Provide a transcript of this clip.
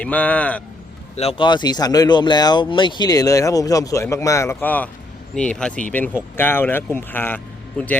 มาก แล้วก็สีสันโดยรวมแล้วไม่ขี้เหร่เลยครับคุณผู้ชมสวยมากๆ แล้วก็นี่ภาษีเป็น 69 นะกุมภากุญแจ